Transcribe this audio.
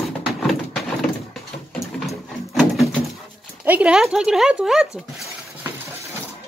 اجري هاتوا، اجري هاتوا، هاتوا.